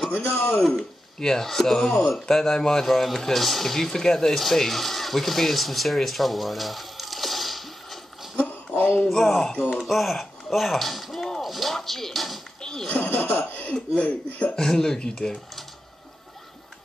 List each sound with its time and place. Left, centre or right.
0.4 s speech: left
0.7 s speech: centre
8.4 s a sound: left
9.1 s speech: centre
11.4 s music: centre
12.8 s speech: left
14.6 s speech: centre